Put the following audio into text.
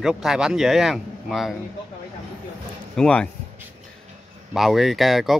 Rút thay bánh dễ ha mà. Đúng rồi. Bào cái cốt.